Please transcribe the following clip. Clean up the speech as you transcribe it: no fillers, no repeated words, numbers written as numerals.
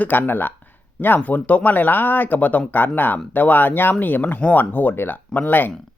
คือกันนั่นล่ะ ยามฝนตกมาหลายๆ ก็บ่ต้องการน้ำ แต่ว่ายามนี้มันฮ้อนโพดเด้ล่ะ มันแล้ง